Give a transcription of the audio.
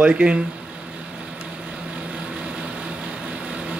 Liking.